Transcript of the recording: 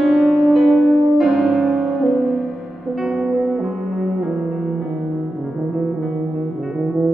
(no speech)